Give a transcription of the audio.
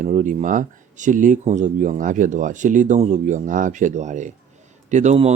ကျွန်တော်တို့ဒီမှာ8 4ခွန်ဆိုပြီးတော့5ဖြစ်သွား8 4 3ဆိုပြီးတော့5ဖြစ်သွားတယ်13ပေါင်း။